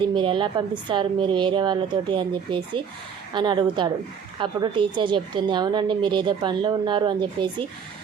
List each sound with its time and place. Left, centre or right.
0.0 s a woman's voice: centre